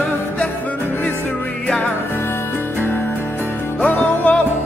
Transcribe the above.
Of death and misery. I don't know what.